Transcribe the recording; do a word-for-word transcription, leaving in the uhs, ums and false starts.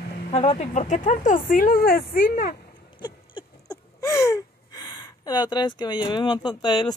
Al rato, ¿y por qué tantos hilos, vecina? La otra vez que me llevé un montón de los